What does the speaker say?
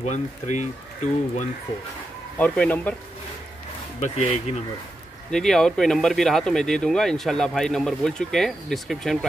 13214। और कोई नंबर? बस ये एक ही नंबर। देखिए और कोई नंबर भी रहा तो मैं दे दूंगा इंशाल्लाह। भाई नंबर बोल चुके हैं, डिस्क्रिप्शन।